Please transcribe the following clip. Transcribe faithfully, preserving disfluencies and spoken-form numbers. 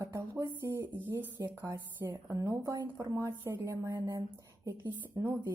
Каталозі є якась нова інформація для мене, якісь нові.